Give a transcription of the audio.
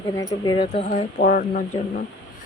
এখানে একটু বেরোতে হয় পড়ানোর জন্য।